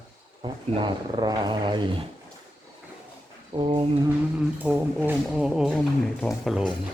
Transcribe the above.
พระนารายณ์ โอม โอม โอม โอม ในท้องพระโรง